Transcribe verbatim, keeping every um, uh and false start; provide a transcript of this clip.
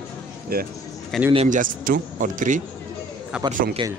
Yeah. Can you name just two or three apart from Kenya?